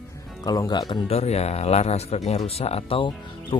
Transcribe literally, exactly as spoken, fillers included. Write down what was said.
Kalau nggak kendor ya laras kreknya rusak atau.